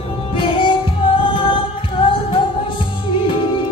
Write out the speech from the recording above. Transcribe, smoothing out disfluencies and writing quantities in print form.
빼가시.